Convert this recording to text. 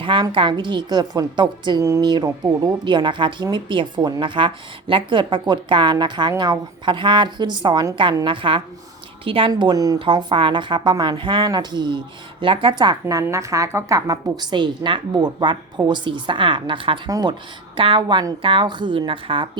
ท่ามกลางพิธีเกิดฝนตกจึงมีหลวงปู่รูปเดียวนะคะ ที่ไม่เปียกฝนนะคะ และเกิดปรากฏการณ์นะคะ เงาพระธาตุขึ้นซ้อนกันนะคะ ที่ด้านบนท้องฟ้านะคะประมาณ 5 นาที แล้วก็จากนั้นนะคะก็กลับมาปลุกเสกณโบสถ์วัดโพสีสะอาดนะคะ ทั้งหมด 9 วัน 9 คืนนะคะ